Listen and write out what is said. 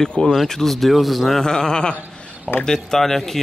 Colante dos deuses, né? Olha o detalhe aqui,